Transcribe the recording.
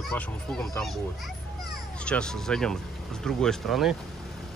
К вашим услугам там будут. Сейчас зайдем с другой стороны.